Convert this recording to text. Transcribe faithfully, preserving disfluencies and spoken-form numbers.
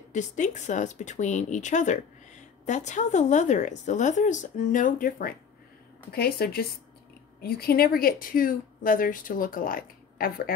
Distincts us between each other. That's how the leather is. The leather is no different. Okay, so just, you can never get two leathers to look alike, ever, ever.